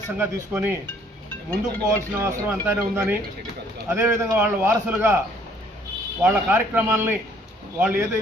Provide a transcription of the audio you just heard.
తీసుకొని ముందుకు పోవాల్సిన అవసరం ఎంతైనా ఉందని, అదేవిధంగా వాళ్ళ వారసులుగా వాళ్ళ కార్యక్రమాలని వాళ్ళు ఏదైతే.